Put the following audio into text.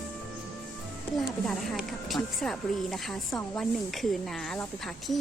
ลาไปก่อนนะคะกับทริปสระบุรีนะคะ 2 วัน 1 คืนนะ เราไปพักที่